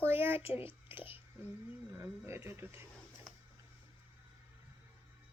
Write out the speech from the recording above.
보여줄게. 안 보여줘도 돼.